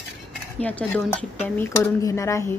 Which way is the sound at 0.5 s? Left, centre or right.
Centre.